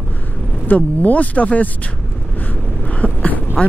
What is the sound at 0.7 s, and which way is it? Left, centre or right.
Speech, left.